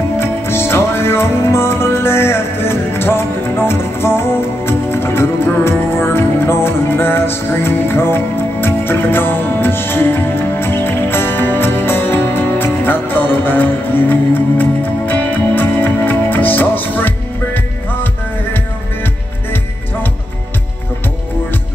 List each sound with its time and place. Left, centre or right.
0.2 s music: left